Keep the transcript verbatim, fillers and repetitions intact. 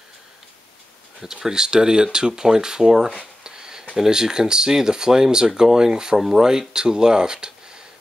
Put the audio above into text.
It's pretty steady at two point four, and as you can see, the flames are going from right to left.